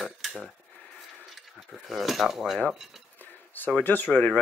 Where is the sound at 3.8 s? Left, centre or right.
Left.